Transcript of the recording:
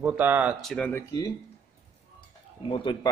Vou estar tirando aqui o motor de